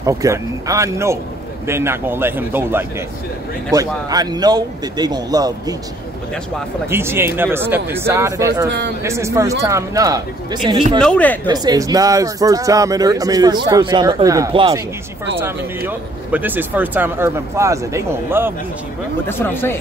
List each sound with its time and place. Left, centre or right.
0.0 s speech: centre
6.9 s speech: centre
11.0 s speech: centre
11.4 s speech: centre
19.2 s speech: centre